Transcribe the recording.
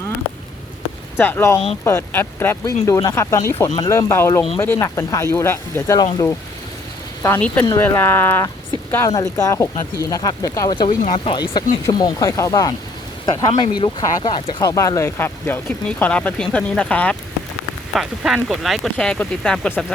จะลองเปิดแอป Grab วิ่งดูนะครับ ตอนนี้ฝนมันเริ่มเบาลงไม่ได้หนักเป็นพายุแล้ว เดี๋ยวจะลองดู ตอนนี้เป็นเวลา 19นาฬิกา6นาทีนะครับ เดี๋ยวก้าวว่าจะวิ่งงานต่ออีกสัก1ชั่วโมงค่อยเข้าบ้าน แต่ถ้าไม่มีลูกค้าก็อาจจะเข้าบ้านเลยครับ เดี๋ยวคลิปนี้ขอลาไปเพียงเท่านี้นะครับ ฝากทุกท่านกดไลค์ กดแชร์ กดติดตาม กด Subscribe.